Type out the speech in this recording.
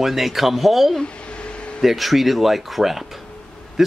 When they come home, they're treated like crap.